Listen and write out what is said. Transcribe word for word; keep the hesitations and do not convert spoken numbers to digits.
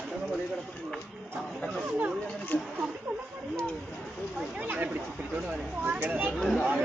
പിടിച്ചോണ്ട്.